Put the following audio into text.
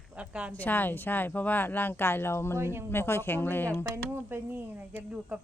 อาการแบบ ใช่ใช่เพราะว่าร่างกายเรามัน ก็ยัง ไม่ค่อยแข็งแรง อยากไปนู่นไปนี่นะอยากอยู่กับ